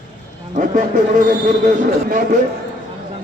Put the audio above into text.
অত্যন্ত মনোরম পরিবেশ মাঠে।